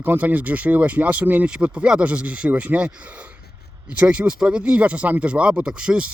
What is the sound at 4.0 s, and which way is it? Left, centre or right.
Speech, centre.